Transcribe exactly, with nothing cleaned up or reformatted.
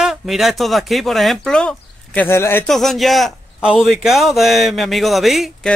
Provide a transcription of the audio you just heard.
Mira estos de aquí, por ejemplo, que se, estos son ya adjudicados de mi amigo David, que